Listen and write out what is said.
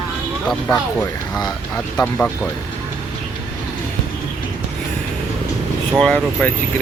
तंबाखू आहे हा, हा तंबाखू आहे. 16 रुपयाची.